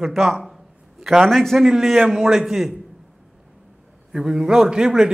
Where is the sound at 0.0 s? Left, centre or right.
Centre.